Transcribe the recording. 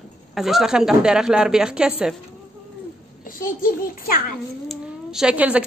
אז יש לכם גם דרך להרוויח כסף. שקל זה קצת. שקל זה.